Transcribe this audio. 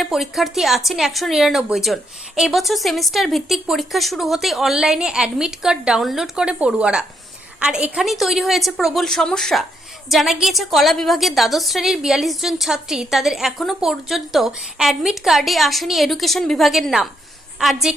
পরীক্ষার্থী আছেন 199 জন। এই বছর সেমিস্টার ভিত্তিক পরীক্ষা শুরু হতেই অনলাইনে admit card download করে পড়ুয়ারা। আর এখানেই তৈরি হয়েছে প্রবল সমস্যা। জানা গিয়েছে, কলা বিভাগের দ্বাদশ শ্রেণীর 42 জন ছাত্রী, তাদের এখনও পর্যন্ত অ্যাডমিট কার্ডে আসেনি এডুকেশন বিভাগের নাম। আর যে